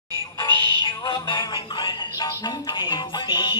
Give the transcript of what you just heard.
Wish you a Merry Christmas. We wish.